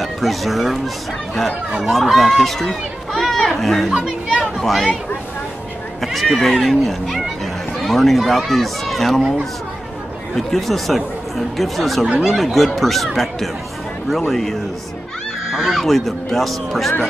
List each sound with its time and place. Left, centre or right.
0.0 s speech: centre
1.8 s speech: centre
4.0 s chatter: centre
4.6 s speech: centre
5.9 s speech: centre
10.3 s speech: centre